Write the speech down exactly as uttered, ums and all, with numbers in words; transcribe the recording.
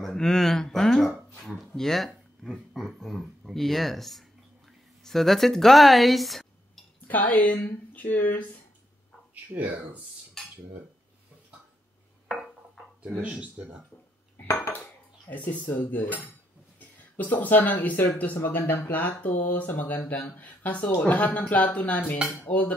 Mm. Butter. Yeah. Mm, mm, mm. Yes. So that's it, guys. Kain. Cheers. Cheers. To delicious dinner. This is so good. Gusto ko sanang i-serve to sa magandang plato, sa magandang... Kaso, lahat ng plato namin, all the